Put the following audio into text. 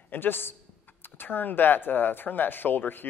And just turn that shoulder here.